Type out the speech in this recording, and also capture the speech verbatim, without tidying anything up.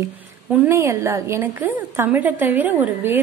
உன்னை அல்லால், எனக்கு தமிழை தவிர ஒரு வேறு.